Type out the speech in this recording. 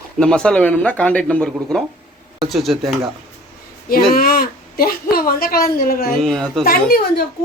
இந்த மசாலா வேணும்னா contact number கொடுக்குறோம். அரைச்சி வச்ச தேங்காய். ஏன்னா தேங்காய் மஞ்சள் கலர்னு சொல்லக்கூடாது. அதான். தண்ணி கொஞ்சம்.